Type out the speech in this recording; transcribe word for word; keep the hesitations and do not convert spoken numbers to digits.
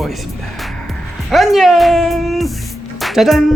하겠습니다. 안녕. 짜잔.